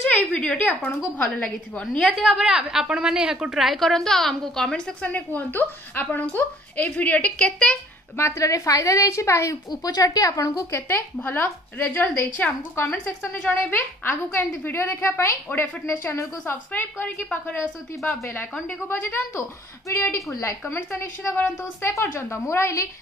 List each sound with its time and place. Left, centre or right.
0.1 s a woman's voice: centre
2.0 s a woman's voice: centre
5.1 s a woman's voice: left
8.2 s a woman's voice: left
9.7 s speech: left
10.7 s a woman's voice: left
12.7 s a woman's voice: left
17.0 s a woman's voice: centre
17.6 s a woman's voice: left
19.9 s a woman's voice: left
20.6 s a woman's voice: left